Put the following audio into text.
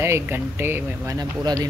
1 घंटे में, मैंने पूरा दिन।